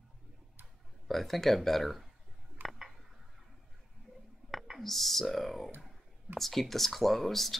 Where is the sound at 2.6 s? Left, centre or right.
Right.